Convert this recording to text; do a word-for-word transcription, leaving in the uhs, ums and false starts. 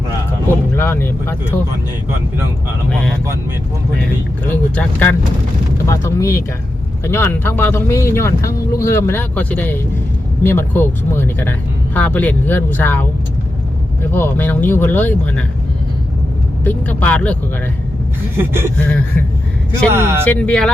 กระปุ่นล่านี่ เพิ่น ปัดโท เกิดก่อนใหญ่ก่อนพี่น้องอ่าน้ำหอมมาก่อนเมนพ่วงเพิ่น แม่ ดี ก็เลยรู้จักกันกับบ่าวทองมีกะก็ย้อนทั้งบ่าวทองมีย้อนทั้งลุงเฮิมมาแล้วก็สิได้เมียมัดโคกเสมอนี่ก็ได้ พาไปเล่นเพื่อนผู้สาว ไปพ่อแม่น้องนิ้วเพิ่นเลยมื้อน่ะ ปิ้งกระปาดเลยเขาก็ได้ เส้นเส้นเบียร์